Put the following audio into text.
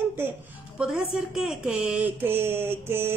Podría ser que